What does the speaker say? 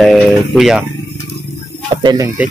Kuj yog ob peb leeg teb.